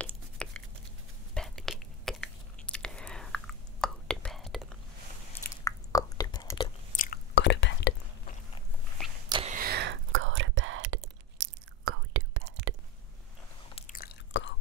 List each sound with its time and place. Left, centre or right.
0.0 s a sound: centre
1.3 s chewing: centre
5.3 s chewing: centre
7.0 s whispering: left
9.3 s a sound: right
9.6 s whispering: right
11.3 s chewing: right
13.7 s biting: left